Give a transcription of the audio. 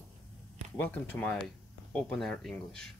Welcome to my Open Air English.